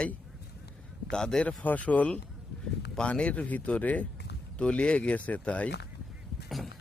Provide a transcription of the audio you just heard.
তাদের ফসল পানির ভিতরে তলিয়ে গেছে। তাই।